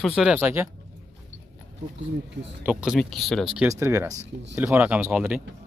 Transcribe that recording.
Pul so'rayapsiz, aka? 9200. 9200 so'rayapsiz. Kelishtirib berasiz. Telefon raqamingizni qoldiring.